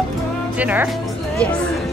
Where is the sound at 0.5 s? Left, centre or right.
Centre.